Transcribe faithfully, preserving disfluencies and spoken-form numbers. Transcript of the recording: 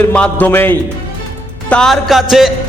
মাধ্যমেই। তার কাছে।